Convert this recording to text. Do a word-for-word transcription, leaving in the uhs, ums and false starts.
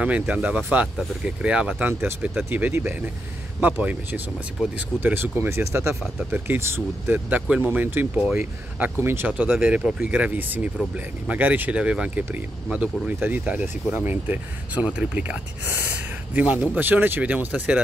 Andava fatta perché creava tante aspettative di bene, ma poi invece insomma si può discutere su come sia stata fatta, perché il Sud da quel momento in poi ha cominciato ad avere proprio i gravissimi problemi. Magari ce li aveva anche prima, ma dopo l'Unità d'Italia sicuramente sono triplicati. Vi mando un bacione, ci vediamo stasera.